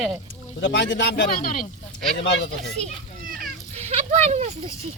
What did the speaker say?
ওটা পানিতে নাম বের। এই যে মাছ ধরতেছে। মাছ ধরছি।